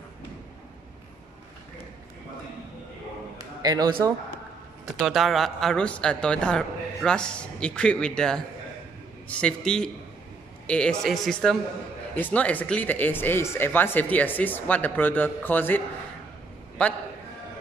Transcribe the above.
And also, the Toyota Rush equipped with the safety ASA system. It's not exactly the ASA, it's Advanced Safety Assist, what the Perodua calls it. But